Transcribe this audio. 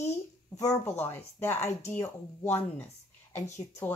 He verbalized the idea of oneness and he taught.